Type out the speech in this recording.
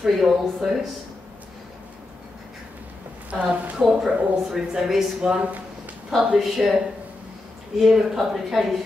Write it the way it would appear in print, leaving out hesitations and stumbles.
Three authors, corporate author if there is one, publisher, year of publication.